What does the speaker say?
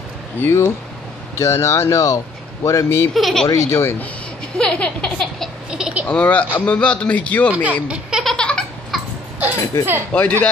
You do not know what a meme. What are you doing? I'm about to make you a meme. Oh, I do that.